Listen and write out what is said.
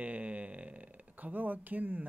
香川県